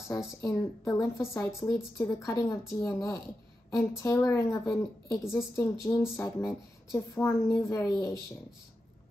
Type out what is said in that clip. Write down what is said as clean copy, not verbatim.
In the lymphocytes leads to the cutting of DNA and tailoring of an existing gene segment to form new variations.